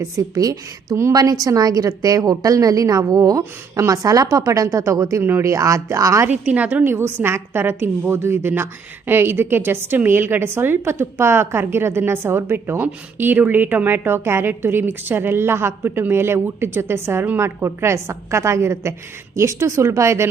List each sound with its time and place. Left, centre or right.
0.0 s a woman's voice: right
6.2 s a woman's voice: centre; by 20.3 s right